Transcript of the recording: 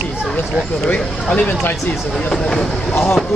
So just walk over. Sorry? I live in Tai Tze, so we just walk over. Oh.